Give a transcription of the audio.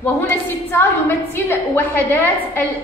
وهنا 6 يمثل وحدات.